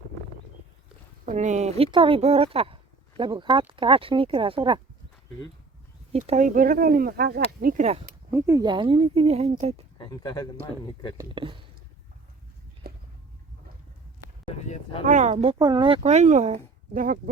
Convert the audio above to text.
અને હિતાવી ભર હતા, લગભગ 7 કે 8 નીકળ્યા સોરા. હિતાવી ભર હતા ને એમાં 7-8 નીકળ્યા. નીકળી જાય, નીકળી જાય એમ થાય. હા, બપોરનો 1 વાગ્યો હે, 10.